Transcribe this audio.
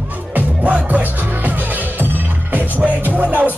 One question. Bitch, where you and I was.